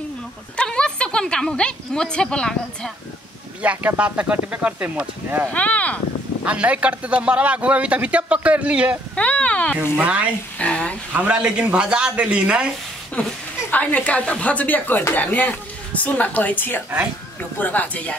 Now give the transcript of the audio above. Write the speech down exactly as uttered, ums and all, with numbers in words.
त मोछ से कोन काम हो गई? मोछे पर लागल छै। बियाह के बाद त कटबे करते मोछ ने। हां आ नहीं करते तो मरवा घुमाबी तभी ते पकड़ ली है। हां my हमरा लेकिन भजा देली नहीं। आइ ने काल त भजबे कर दे ने। सुन कहै छियै यो बुढ़वा जे।